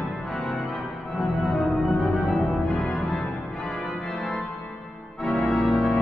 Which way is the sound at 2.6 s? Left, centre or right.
Centre.